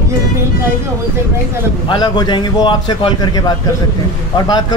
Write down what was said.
ये retail price है, wholesale price अलग होगा। अलग हो जाएंगे, वो आपसे कॉल करके बात कर सकते हैं। और बात करूँ।